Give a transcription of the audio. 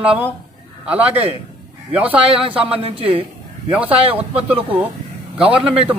అలాగే వ్యవసాయానికి సంబంధించి వ్యవసాయ ఉత్పత్తులకు గవర్నమెంట్.